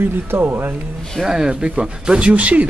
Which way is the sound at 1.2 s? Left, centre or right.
Centre.